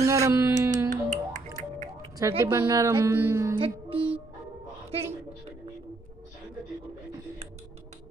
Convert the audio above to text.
బంగారం, చట్టి బంగారం. 30.